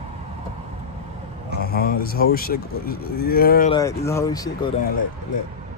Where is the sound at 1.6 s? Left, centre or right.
Left.